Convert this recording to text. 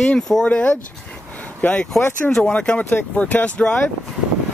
Ford Edge. Got any questions or want to come and take for a test drive?